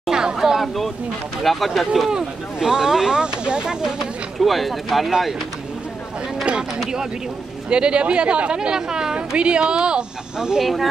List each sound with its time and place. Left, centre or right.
0.1 s a sound: centre
0.6 s speech: centre
2.0 s speech: centre
3.8 s speech: centre
7.7 s speech: right
10.6 s speech: centre